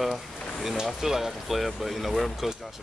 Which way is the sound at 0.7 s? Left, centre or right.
Centre.